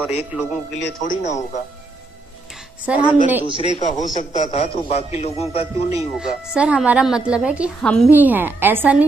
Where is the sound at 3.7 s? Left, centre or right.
Left.